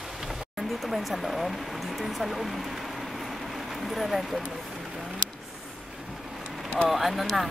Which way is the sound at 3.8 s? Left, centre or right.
Centre.